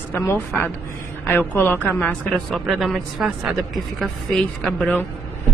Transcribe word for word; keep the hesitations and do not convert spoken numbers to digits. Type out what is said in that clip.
Tá mofado. Aí eu coloco a máscara só pra dar uma disfarçada, porque fica feio, fica branco.